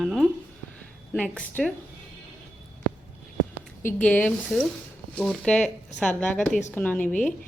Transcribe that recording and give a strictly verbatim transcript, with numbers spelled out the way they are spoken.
Next ఈ games ఊరికే సరదాగా తీసుకున్నాను ఇవి.